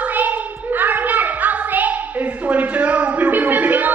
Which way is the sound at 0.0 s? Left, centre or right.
Right.